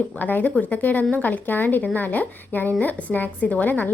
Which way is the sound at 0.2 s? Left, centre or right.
Left.